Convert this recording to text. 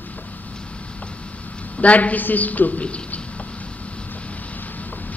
That this is stupidity.